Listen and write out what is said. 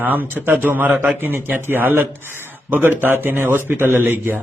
આમ છતાં જો મારા કાકીની ત્યાંથી હાલત બગડતા તેને હોસ્પિટલે લઈ ગયા.